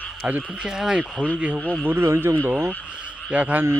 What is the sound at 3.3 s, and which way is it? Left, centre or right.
Speech, right.